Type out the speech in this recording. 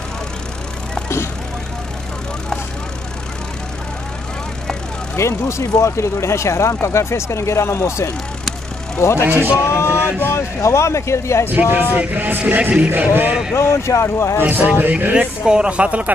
गेंद दूसरी बॉल के लिए दौड़े हैं शहराम का घर, फेस करेंगे राना मोहसिन। बहुत अच्छी बॉल, बॉल हवा में खेल दिया है इस बार और ग्राउंड शॉट हुआ है। एक स्कोर हासिल कर।